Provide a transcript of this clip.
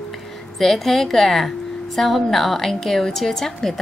Dễ thế cơ à? Sao hôm nọ anh kêu chưa chắc người ta.